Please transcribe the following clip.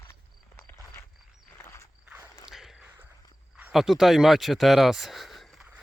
A tutaj macie teraz